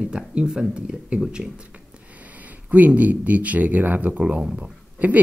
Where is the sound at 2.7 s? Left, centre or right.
Right.